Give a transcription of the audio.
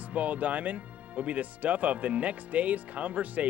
Baseball diamond will be the stuff of the next day's conversation.